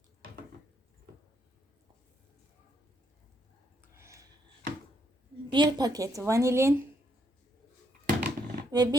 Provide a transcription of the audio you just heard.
Bir paket vanilin ve